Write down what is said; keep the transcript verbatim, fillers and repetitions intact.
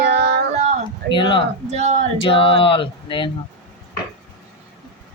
Hi holo? Jol. Jol. Den ho.